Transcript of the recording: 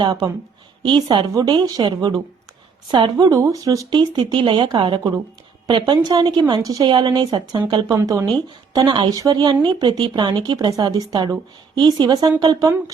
లాపం. ఈ సర్వుడే శర్వుడు. సర్వుడు సృష్టి స్థితి లయ కారకుడు. ప్రపంచానికి మంచి చేయాలనే సత్సంకల్పంతోనే తన ఐశ్వర్యాన్ని ప్రతి ప్రాణికి ప్రసాదిస్తాడు. ఈ శివ సంకల్పం.